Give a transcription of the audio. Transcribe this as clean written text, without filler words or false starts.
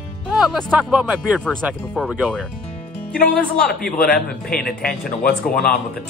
Well, let's talk about my beard for a second before we go here. You know, there's a lot of people that haven't been paying attention to what's going on with the